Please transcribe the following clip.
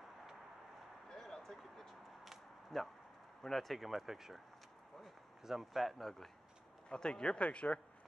Yeah, I'll take your picture. No, we're not taking my picture. Why? Because I'm fat and ugly. I'll take your picture.